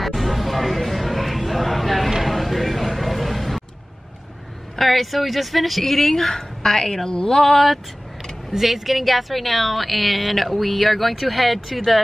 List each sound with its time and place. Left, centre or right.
0.0 s a sound: centre
4.7 s speech: centre
8.5 s speech: centre